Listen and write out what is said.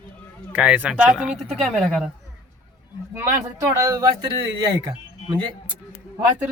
आता काय सांगशील? तुम्ही तिथं कॅमेरा करा, माणसाचा थोडा वाज तरी आहे का, म्हणजे वाज तरी.